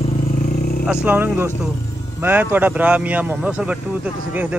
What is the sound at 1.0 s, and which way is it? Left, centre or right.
A man's voice, centre.